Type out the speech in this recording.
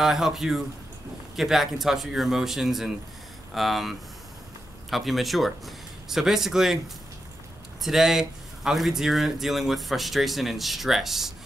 Help you get back in touch with your emotions and help you mature. So basically, today I'm going to be dealing with frustration and stress.